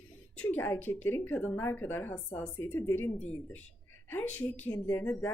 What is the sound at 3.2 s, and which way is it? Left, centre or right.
A woman's voice, left.